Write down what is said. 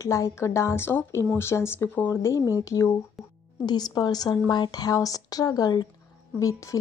like a dance of emotions before they met you. This person might have struggled with